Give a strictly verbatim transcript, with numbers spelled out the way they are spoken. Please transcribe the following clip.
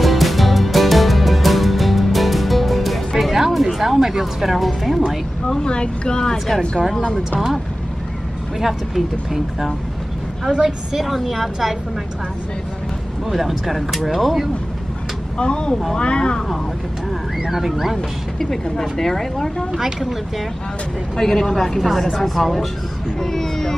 Big that one is. That one might be able to fit our whole family. Oh my god. It's got a garden on the top. We'd have to paint it pink though. I would like sit on the outside for my classes. Oh, that one's got a grill. Oh, oh wow. Wow. Look at that. And they're having lunch. I think we could live there, right, Largo? I could live there. Are you gonna come back and visit us from college? Mm.